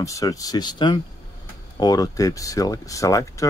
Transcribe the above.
Search system, auto tape selector.